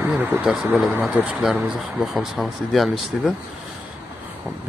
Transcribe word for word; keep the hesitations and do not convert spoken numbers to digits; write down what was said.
Yana ko'tarsa bo'ladi. Motorchiklarimizni, xudo xohlasa, hammasi идеально ishlaydi.